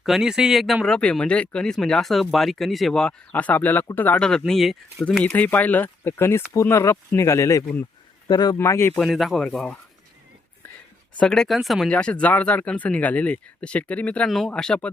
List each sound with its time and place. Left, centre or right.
0.0 s speech: centre
0.9 s speech: centre
4.2 s speech: centre
5.2 s speech: centre; by 7.6 s left
8.3 s speech: left
8.5 s speech: left
9.0 s speech: centre
11.2 s speech: centre
11.9 s speech: centre
14.3 s speech: centre
14.5 s speech: centre